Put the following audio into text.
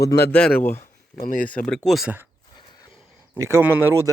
Одне дерево, в мене є абрикоса, яка в мене роде.